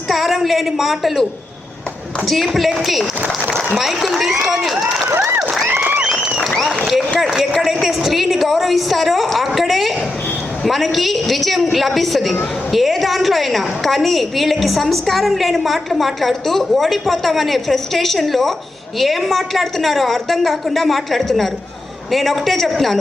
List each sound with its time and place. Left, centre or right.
0.1 s a woman's voice: centre
5.6 s a sound: right
7.2 s a woman's voice: centre